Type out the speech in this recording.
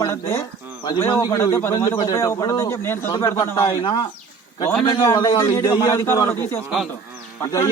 10 మందికి ఇబ్బంది పడేటప్పుడు సొంత పట్టా అయినా ఖచ్చితంగా వదలాలి. ఇది అయ్యేంత వరకు. తీసేసుకుంటాం. ఇది.